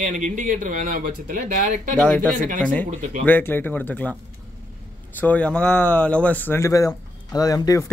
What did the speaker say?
எனக்கு இண்டிகேட்டர் வேணாம் பட்சத்தில் டேரெக்டாக ஃபிட் பண்ணி கொடுத்துக்கலாம், பிரேக் லைட்டும் கொடுத்துக்கலாம். So Yamaha lovers ரெண்டு பேரும், அதாவது MT-15.